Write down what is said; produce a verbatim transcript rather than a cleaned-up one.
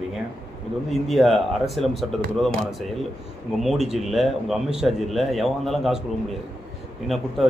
இது வந்து இந்திய அரசியலமைப்பு சட்டத்துக்கு விரோதமான செயல். உங்கள் மோடிஜி இல்லை, உங்கள் அமித்ஷாஜி இல்லை, எவன் வந்தாலும் காசு கொடுக்க முடியாது. என்ன கொடுத்தா.